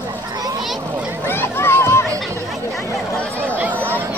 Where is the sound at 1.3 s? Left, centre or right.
Left.